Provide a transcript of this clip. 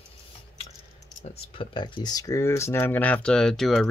Let's put back these screws. Now I'm gonna have to do a